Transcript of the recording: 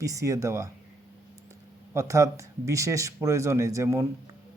পিছিয়ে দেওয়া, অর্থাৎ বিশেষ প্রয়োজনে, যেমন।